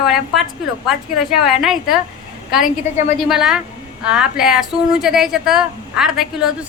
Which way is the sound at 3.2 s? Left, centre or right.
Centre.